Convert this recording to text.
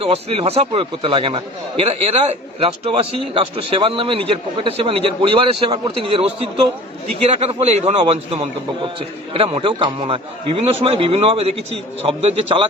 অশ্লীল ভাষা প্রয়োগ করতে লাগে না। এরা এরা রাষ্ট্রবাসী, রাষ্ট্র সেবার নামে নিজের পকেটের সেবা, নিজের পরিবারের সেবা করছে, নিজের অস্তিত্ব টিকিয়ে রাখার ফলে এই ধরনের অবাঞ্ছিত মন্তব্য করছে। এটা মোটেও কাম্য নয়। বিভিন্ন সময় বিভিন্নভাবে দেখেছি শব্দের যে চালা।